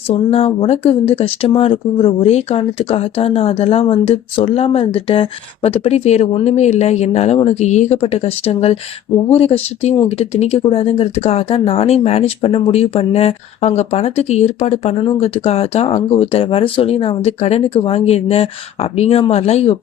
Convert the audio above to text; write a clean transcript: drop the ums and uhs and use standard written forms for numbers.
சொன்னா உனக்கு வந்து கஷ்டமா இருக்குங்கிற ஒரே காரணத்துக்காகத்தான் நான் அதெல்லாம் வந்து சொல்லாம இருந்துட்டேன். மற்றபடி வேற ஒண்ணுமே இல்லை. என்னால உனக்கு ஏகப்பட்ட கஷ்டங்கள், ஒவ்வொரு கஷ்டத்தையும் உன்கிட்ட திணிக்க கூடாதுங்கிறதுக்காக தான் நானே மேனேஜ் பண்ண முடிவு பண்ணேன். அங்க பணத்துக்கு ஏற்பாடு பண்ணணுங்கிறதுக்காக தான் அங்க ஒருத்தரை வர சொல்லி நான் வந்து கடனுக்கு வாங்கியிருந்தேன் அப்படிங்கிற மாதிரிலாம் இவ.